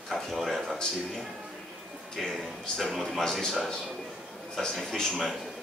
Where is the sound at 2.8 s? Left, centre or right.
Centre.